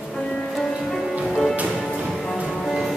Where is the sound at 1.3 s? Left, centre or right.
Centre.